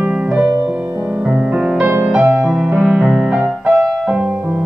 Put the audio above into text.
(no speech)